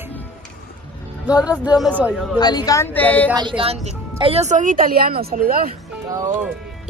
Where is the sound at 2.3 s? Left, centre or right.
Centre.